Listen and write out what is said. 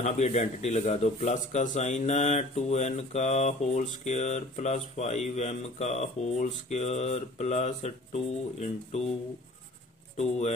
यहाँ भी आइडेंटिटी लगा दो, प्लस का साइन है, 2n का whole square plus 5m का whole square plus 2 into 2।